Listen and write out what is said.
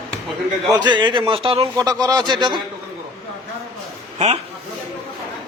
বলছে এই যে মাস্টার রোল কটা করা আছে এটাতে? হ্যাঁ।